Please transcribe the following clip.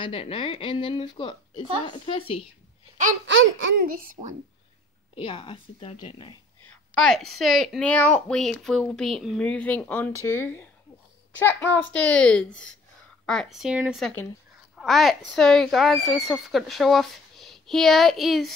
I don't know. And then we've got, is that a Percy? And this one. Yeah, I said I don't know. Alright, so now we will be moving on to Trackmasters. Alright, see you in a second. Alright, so guys, I also forgot to show off. Here is